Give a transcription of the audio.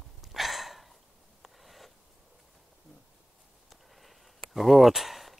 Вот.